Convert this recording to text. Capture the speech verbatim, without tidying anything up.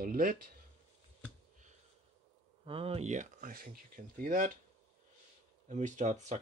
The lid. Uh, yeah, I think you can see that. And we start sucking.